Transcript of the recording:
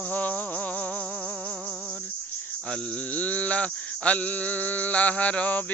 আল্লাহ আল্লাহ।